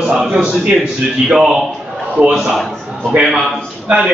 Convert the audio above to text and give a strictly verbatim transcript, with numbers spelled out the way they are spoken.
少，就是电池提供多少，OK 吗？那。